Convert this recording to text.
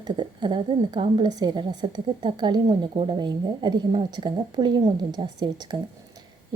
அதாவது இந்த காம்பில் செய்கிற ரசத்துக்கு தக்காளியும் கொஞ்சம் கூட வைங்க, அதிகமாக வச்சுக்கோங்க. புளியும் கொஞ்சம் ஜாஸ்தி வச்சுக்கோங்க.